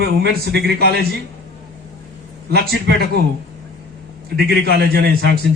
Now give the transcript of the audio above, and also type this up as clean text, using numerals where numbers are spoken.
Women's degree college, లక్షిట్పేటకు degree college అని sanction.